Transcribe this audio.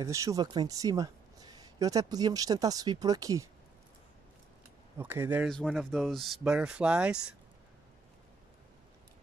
É da chuva que vem de cima. Eu até podíamos tentar subir por aqui. Okay, there is one of those butterflies.